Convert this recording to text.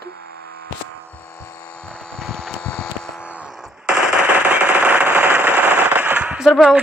Забрав.